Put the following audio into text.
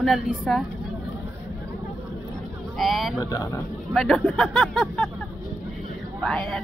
Mona Lisa and Madonna. Madonna. Finally.